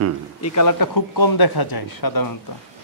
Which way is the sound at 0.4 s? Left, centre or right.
Left.